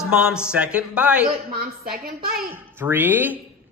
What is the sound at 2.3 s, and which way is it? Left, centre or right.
A child's voice, centre.